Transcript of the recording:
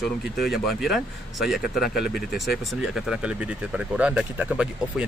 Showroom kita yang berhampiran. Saya akan terangkan lebih detail. Saya personally akan terangkan lebih detail pada korang dan kita akan bagi offer yang